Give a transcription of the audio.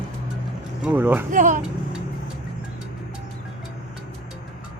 โอ้ร้อน ร้อน